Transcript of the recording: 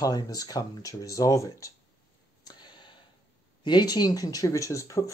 Time has come to resolve it. The 18 contributors put